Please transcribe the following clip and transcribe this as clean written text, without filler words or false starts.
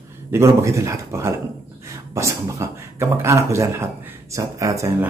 Hindi ko na banggitin lahat ng pangalan. Basta mga kamag-anak ko dyan lahat. Shout out sa inyo lahat.